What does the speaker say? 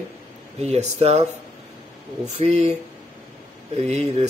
هي staph، وفي هي.